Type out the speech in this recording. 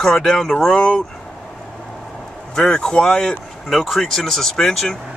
Car down the road, very quiet, no creaks in the suspension.